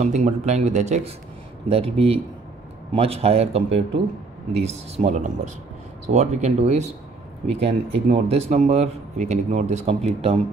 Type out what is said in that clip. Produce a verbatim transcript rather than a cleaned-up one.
Something multiplying with hx, that will be much higher compared to these smaller numbers. So what we can do is we can ignore this number, we can ignore this complete term.